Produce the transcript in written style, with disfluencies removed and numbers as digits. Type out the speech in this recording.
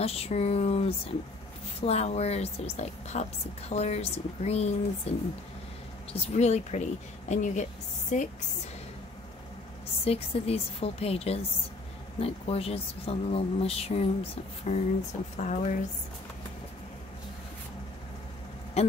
Mushrooms and flowers. There's like pops of colors and greens and just really pretty. And you get six of these full pages. Isn't that gorgeous with all the little mushrooms and ferns and flowers? And